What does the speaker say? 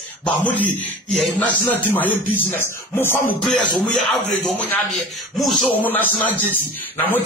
Ba mo de yɛ national team ayɛ business. Mo fa mo players, wɔn yɛ average, wɔn nyɛ adeɛ, mo hyɛ wɔn national jersey na mo.